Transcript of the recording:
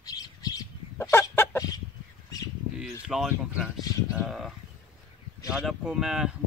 जी अस्सलाम वालेकुम फ्रेंड्स, आज आपको मैं।